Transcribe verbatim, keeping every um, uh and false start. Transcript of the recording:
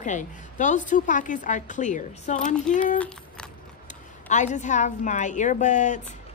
Okay, those two pockets are clear. So on here, I just have my earbuds.